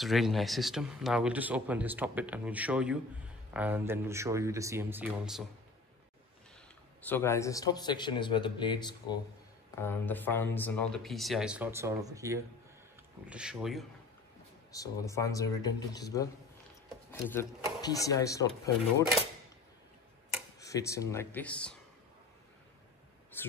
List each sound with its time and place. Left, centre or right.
0.0 s speech: centre
7.0 s a man's voice: centre
14.7 s a man's voice: centre
20.6 s a man's voice: centre
23.3 s a sound: centre